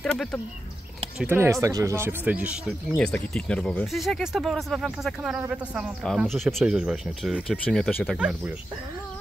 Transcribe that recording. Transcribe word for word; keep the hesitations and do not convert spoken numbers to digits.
Robię to. Czyli to nie jest tak, że, że się wstydzisz, to nie jest taki tik nerwowy. Przecież jak ja z tobą rozmawiam poza kamerą, robię to samo, prawda? A muszę się przejrzeć właśnie, czy, czy przy mnie też się tak denerwujesz.